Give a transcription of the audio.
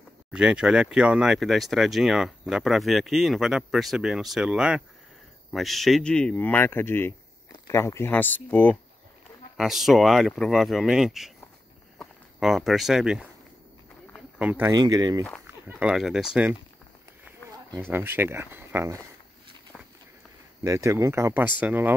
Gente, olha aqui, ó, o naipe da estradinha, ó. Dá pra ver aqui, não vai dar pra perceber no celular, mas cheio de marca de carro que raspou assoalho, provavelmente. Ó, percebe como tá íngreme? Olha lá, já descendo. Nós vamos chegar, fala. Deve ter algum carro passando lá.